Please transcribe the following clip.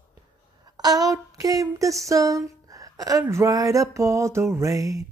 Out came the sun and dried up all the rain.